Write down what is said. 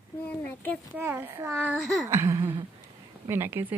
មានណាគេសេអស មានណាគេសេ។